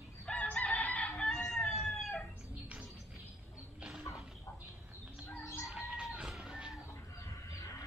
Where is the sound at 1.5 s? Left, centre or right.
Centre.